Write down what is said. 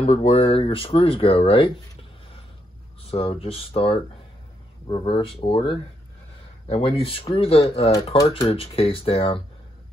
Remembered where your screws go, right? So just start reverse order. And when you screw the cartridge case down,